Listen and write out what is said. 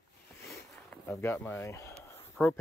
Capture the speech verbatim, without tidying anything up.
I've got my propane.